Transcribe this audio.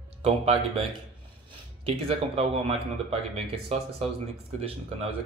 Com o PagBank. Quem quiser comprar alguma máquina do PagBank é só acessar os links que eu deixo no canal.